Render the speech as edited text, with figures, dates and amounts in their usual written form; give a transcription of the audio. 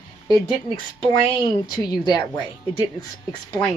It didn't explain to you that way. It didn't explain.